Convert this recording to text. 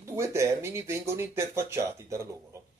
Due termini vengono interfacciati tra loro.